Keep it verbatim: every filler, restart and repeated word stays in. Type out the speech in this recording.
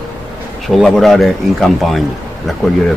So lavorare in campagna, raccogliere.